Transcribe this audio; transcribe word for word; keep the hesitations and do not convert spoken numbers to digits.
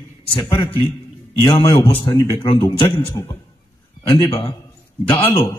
Separately iamai obostani background dongjagin chmoba. Andiba dalo.